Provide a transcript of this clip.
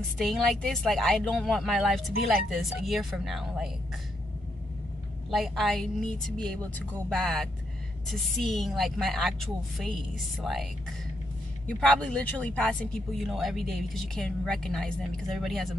Staying like this, like, I don't want my life to be like this a year from now. Like I need to be able to go back to seeing like my actual face. Like, you're probably literally passing people you know every day because you can't recognize them because everybody has a